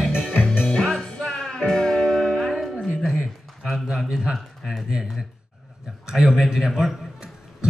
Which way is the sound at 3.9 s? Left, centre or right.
Right.